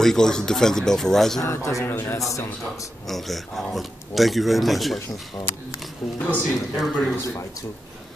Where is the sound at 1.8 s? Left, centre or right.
Left.